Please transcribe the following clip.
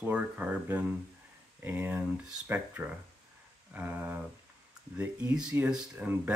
Fluorocarbon and Spectra. The easiest and